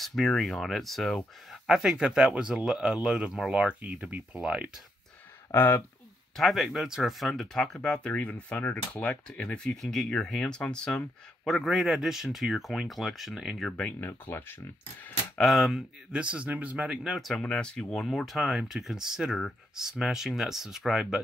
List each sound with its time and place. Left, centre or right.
0.0 s speech: centre
1.8 s speech: centre
5.5 s speech: left
6.3 s speech: centre
13.7 s speech: centre
13.9 s speech: left
15.3 s speech: centre
16.1 s speech: centre
17.5 s speech: centre